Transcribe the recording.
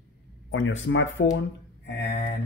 on your smartphone and